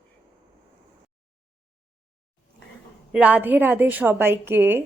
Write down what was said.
রাধে রাধে সবাইকে।